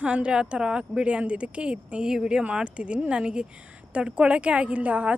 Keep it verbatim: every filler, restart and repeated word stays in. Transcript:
ಅಂದರೆ ಆ ಥರ ಹಾಕ್ಬೇಡಿ ಅಂದಿದ್ದಕ್ಕೆ ಈ ವಿಡಿಯೋ ಮಾಡ್ತಿದ್ದೀನಿ. ನನಗೆ ತಡ್ಕೊಳ್ಳೋಕ್ಕೆ ಆಗಿಲ್ಲ. ಆ.